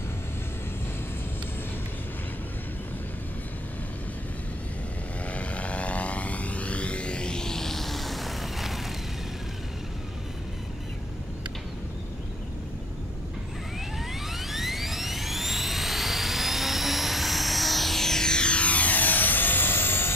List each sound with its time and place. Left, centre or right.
5.3 s vehicle: left; by 8.8 s centre
14.3 s music: centre; by 20.1 s left